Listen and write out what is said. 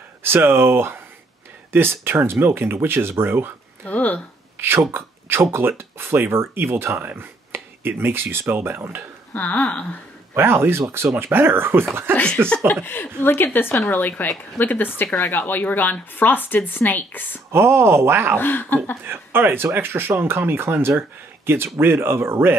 So this turns milk into witch's brew. Ugh. Chocolate flavor evil time. It makes you spellbound. Ah. Wow, these look so much better with glasses on. Look at this one really quick. Look at the sticker I got while you were gone. Frosted snakes. Oh, wow. Cool. All right, so extra strong Kami cleanser gets rid of red.